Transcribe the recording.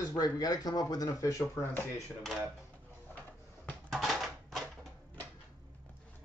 This break, we got to come up with an official pronunciation of that.